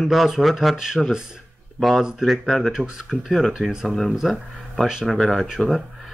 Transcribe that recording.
Daha sonra tartışırız. Bazı direkler de çok sıkıntı yaratıyor insanlarımıza. Başlarına bela açıyorlar.